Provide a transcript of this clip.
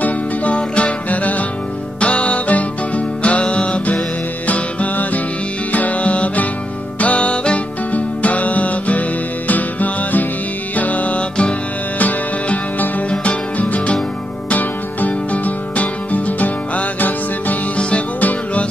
Mundo reinará. Ave, Ave María, Ave, Ave, Ave María, Ave. Hágase en mí según lo has